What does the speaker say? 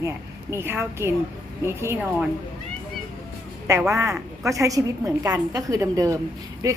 เนี่ยมีข้าวกินมีที่นอน แต่ว่าก็ใช้ชีวิตเหมือนกันก็คือเดิมๆด้วย